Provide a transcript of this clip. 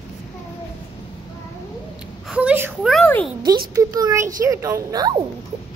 Who is Whirly? These people right here don't know.